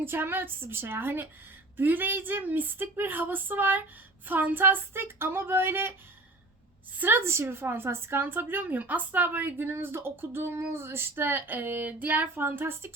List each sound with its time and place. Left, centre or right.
0.0 s a woman's voice: right
7.0 s a woman's voice: right